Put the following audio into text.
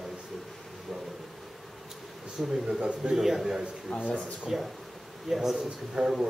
That is relevant. Assuming that that's bigger than the IceCube size. Unless it's Unless it's comparable.